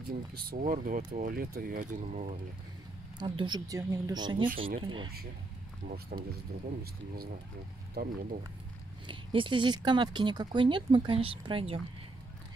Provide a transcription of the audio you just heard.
Один писсуар, два туалета и один умывальник. А душ где? У них душа нет, что Душа нет ли? Вообще. Может, там где-то в другом месте, не знаю. Но там не было. Если здесь канавки никакой нет, мы, конечно, пройдем.